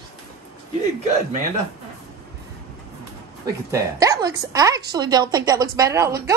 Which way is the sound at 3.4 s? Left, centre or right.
Centre.